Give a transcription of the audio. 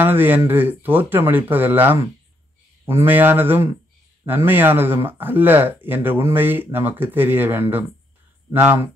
என்று தோற்றமளிப்பதெல்லாம் உண்மையானதும் நன்மையானதும் அல்ல என்ற உண்மை நமக்கு தெரிய வேண்டும். நாம்